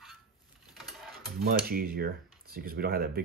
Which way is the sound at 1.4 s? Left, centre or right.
Right.